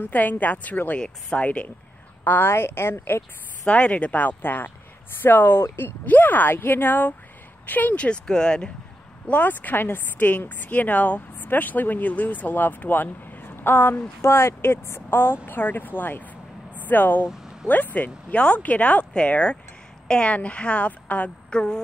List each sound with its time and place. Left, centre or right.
0.0 s speech: left
0.9 s speech: left
2.2 s a woman's voice: left
2.5 s speech: left
3.6 s speech: left
6.0 s speech: left; by 8.7 s centre
9.3 s speech: left
14.2 s speech: left
17.3 s vehicle: centre
17.9 s speech: left
21.5 s speech: centre